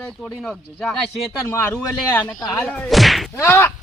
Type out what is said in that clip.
તોડી નાખજો, જા. આ શેતર મારું એટલે અને હાલ. આ!